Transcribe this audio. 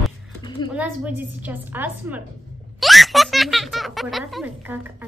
У нас будет сейчас АСМР. Послушайте аккуратно, как